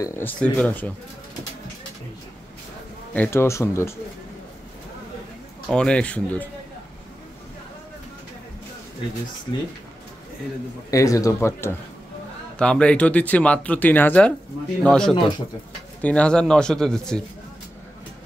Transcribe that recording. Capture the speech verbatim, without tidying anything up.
স্লিপের অংশ, এটাও সুন্দর, অনেক সুন্দর। এই যে স্লিপ, এই যে দোপাট্টা। তো আমরা এটাও দিচ্ছি মাত্র তিন হাজার নয়শত, তিন হাজার নয়শোতে দিচ্ছি।